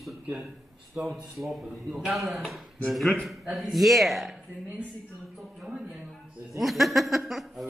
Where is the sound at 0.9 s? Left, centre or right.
Right.